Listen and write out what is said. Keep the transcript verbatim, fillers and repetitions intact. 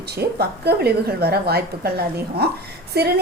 பக்க விளைவுகள் வர வாய்ப்புகள் அதிகம். சிறுநீர்.